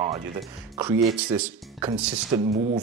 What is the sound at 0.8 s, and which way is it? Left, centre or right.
Speech, centre.